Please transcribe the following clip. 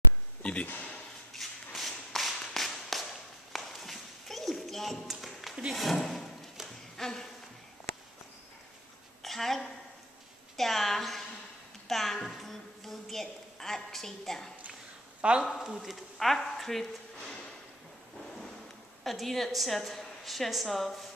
Иди. Привет. Привет. Когда банк будет открыто? Банк будет открыт 11 часов.